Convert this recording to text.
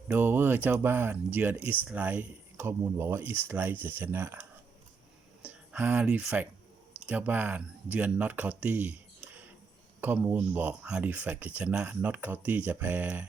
โดเวอร์เจ้าบ้านเยือนอิสไลท์ข้อมูลบอกว่าอิสไลท์จะชนะ ฮาลิแฟกเจ้าบ้านเยือนนอตเคาน์ตี้ ข้อมูลบอกฮาลิแฟกจะชนะนอตเคาน์ตี้จะแพ้